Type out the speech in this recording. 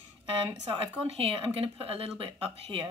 So I've gone here, I'm going to put a little bit up here.